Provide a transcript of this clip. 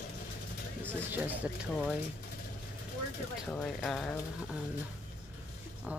This is just the toy aisle, and all.